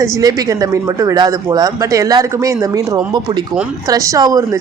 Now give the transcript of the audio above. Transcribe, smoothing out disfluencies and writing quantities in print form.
ஜிலேபி கண்ட மீன் மட்டும் விடாது போல். பட் எல்லாருக்குமே இந்த மீன் ரொம்ப பிடிக்கும். ஃப்ரெஷ்ஷாகவும் இருந்துச்சு.